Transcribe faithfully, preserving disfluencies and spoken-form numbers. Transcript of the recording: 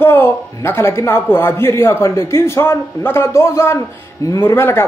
Nakhala kinako aphiyeriha khanle quinze anos, nakhala dois anos murumela.